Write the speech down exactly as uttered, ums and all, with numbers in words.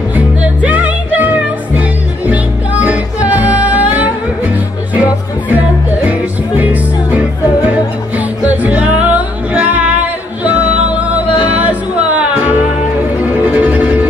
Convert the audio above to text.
The dangerous enemy conquer is rough the feathers, fleece and fur. 'Cause love drives all of us wild.